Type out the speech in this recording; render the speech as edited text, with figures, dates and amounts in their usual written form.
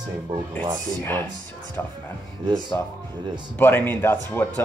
Same boat in the last 8 months. It's tough, man. It is tough. It is. But I mean, that's what.